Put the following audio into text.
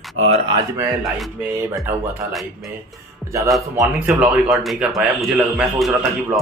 और आज मैं लाइव में बैठा हुआ था, लाइव में ज़्यादा मॉर्निंग से व्लॉग रिकॉर्ड नहीं कर पाया। मैं सोच रहा था कि व्लॉग।